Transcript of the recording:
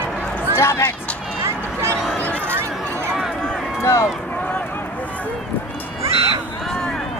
Stop it! No.